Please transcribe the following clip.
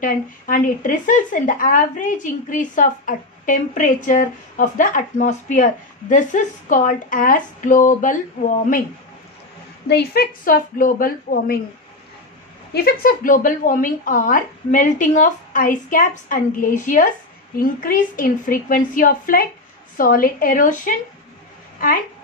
And it results in the average increase of temperature of the atmosphere. This is called as global warming. The effects of global warming. Effects of global warming are melting of ice caps and glaciers, increase in frequency of flood, soil erosion and